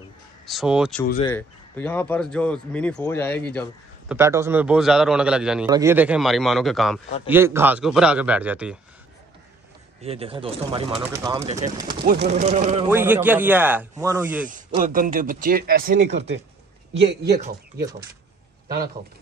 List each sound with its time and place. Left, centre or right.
0.5 s a man's voice: centre
1.0 s speech: left
1.3 s a man's voice: centre
4.1 s a man's voice: centre
10.0 s speech: centre
12.0 s speech: right
12.9 s a man's voice: centre
14.5 s speech: right